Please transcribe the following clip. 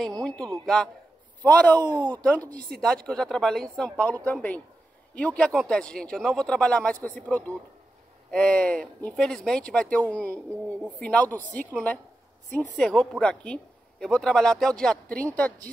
Em muito lugar, fora o tanto de cidade que eu já trabalhei em São Paulo também. E o que acontece, gente? Eu não vou trabalhar mais com esse produto. Infelizmente vai ter o final do ciclo, né? Se encerrou por aqui. Eu vou trabalhar até o dia 30 de